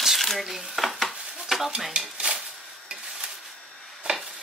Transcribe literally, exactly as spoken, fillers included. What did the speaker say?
Skirting. Dat valt mee.